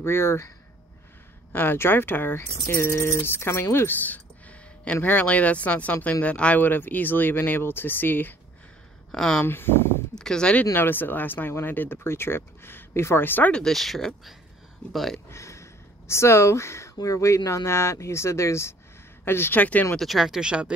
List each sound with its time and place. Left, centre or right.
0.0 s speech: left
1.5 s speech: left
3.7 s a sound: left
4.9 s speech: left
9.1 s speech: centre
9.4 s speech: left
10.1 s speech: centre
10.7 s speech: left
13.5 s speech: centre
15.2 s speech: left
19.6 s speech: left
20.0 s speech: centre